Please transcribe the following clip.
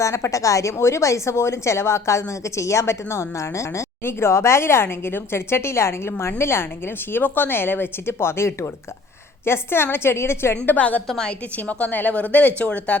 പ്രധാനപ്പെട്ട കാര്യം, ഒരു പൈസ പോലും ചിലവാക്കാതെ നിങ്ങൾക്ക് ചെയ്യാൻ പറ്റുന്ന ഒന്നാണ്. ഇനി ഗ്രോ ബാഗിലാണെങ്കിലും ചെടിച്ചട്ടിയിലാണെങ്കിലും മണ്ണിലാണെങ്കിലും ശീമക്കൊന്ന ഇല വെച്ചിട്ട് പൊതയിട്ട് കൊടുക്കുക. ജസ്റ്റ് നമ്മൾ ചെടിയുടെ രണ്ട് ഭാഗത്തുമായിട്ട് ചീമക്കൊന്ന ഇല വെറുതെ വെച്ച് കൊടുത്താൽ